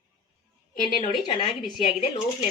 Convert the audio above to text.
ಎಣ್ಣೆ ನೋಡಿ ಚೆನ್ನಾಗಿ ಬಿಸಿಯಾಗಿದೆ. Low flame.